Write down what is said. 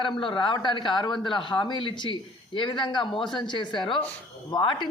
రావటానికి 600 హామీలు ఇచ్చి ఏ విధంగా మోసం చేశారో వాటిని.